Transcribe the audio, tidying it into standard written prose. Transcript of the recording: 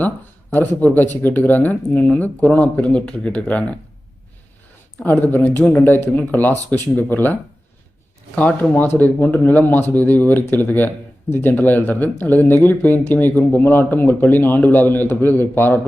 தான் அரசு பொருட்காட்சி கேட்டுக்கிறாங்க. இன்னொன்று வந்து கொரோனா பெருந்தொற்று கேட்டுக்கிறாங்க. அடுத்து பாருங்கள், June 2003 last question பேப்பரில் காற்று மாசுபடுவது போன்று நிலம் மாசுபடுவதை விவரித்து எழுதுக. இது ஜென்ரலாக எழுதுறது. அல்லது நெகிழிப்பையின் தீமை கூறும் பொம்மலாட்டம் உங்கள் பள்ளியின் ஆண்டு விழாவில் நிகழ்த்தப்படுவது ஒரு பாராட்டு.